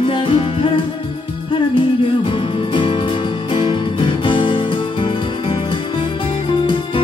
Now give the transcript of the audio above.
나는 바람이려.